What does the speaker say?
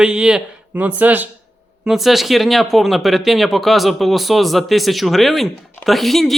Є. Ну це ж херня повна. Перед тим я показував пилосос за 1000 гривень, так він.